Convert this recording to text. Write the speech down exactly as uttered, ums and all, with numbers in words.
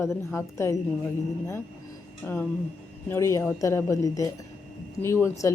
ಅದನ್ನು ಹಾಕ್ತಾಯಿದ್ದೀನಿ ಇವಾಗ ಇದನ್ನು. ನೋಡಿ ಯಾವ ಥರ ಬಂದಿದೆ. ನೀವು ಒಂದ್ಸಲ.